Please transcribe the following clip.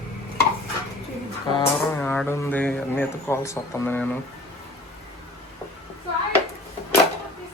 కారం ఆడుంది, అన్నీ ఎత్తుకోవాల్సి వస్తుంది నేను.